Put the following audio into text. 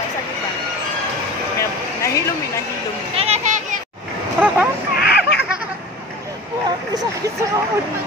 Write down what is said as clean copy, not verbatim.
Nahilo mi, nahilo mi. Sakit sa ako.